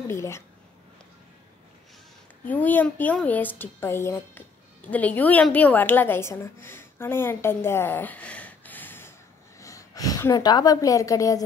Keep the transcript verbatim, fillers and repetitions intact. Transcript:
முடியல. யூஎம்பியும் வேஸ்ட் இப்போ எனக்கு. இதில் யூஎம்பியும் வரல கைஸ். ஆனால் ஆனால் என்கிட்ட இந்த நான் டாப்பர் பிளேயர் கிடையாது.